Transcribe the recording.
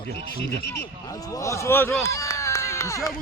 아, 좋아. 좋아, 좋아.